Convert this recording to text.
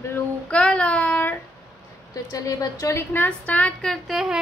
Blue colour. तो चलिए बच्चों लिखना स्टार्ट करते हैं।